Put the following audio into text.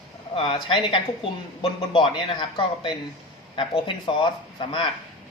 ใช้ในการควบคุมบนบอร์ดเนี้นะครับ ก็เป็นแบบ Open Source สามารถ